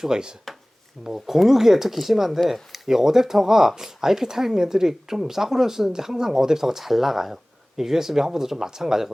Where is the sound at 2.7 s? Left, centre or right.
Centre.